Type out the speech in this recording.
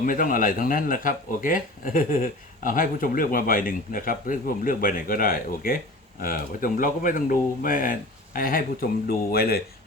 ไม่ต้องอะไรทั้งนั้นแหละครับโอเค เอาให้ผู้ชมเลือกมาใบหนึ่งนะครับผู้ชมเลือกใบไหนก็ได้โอเคผู้ชมเราก็ไม่ต้องดูไม่ให้ผู้ชมดูไว้เลย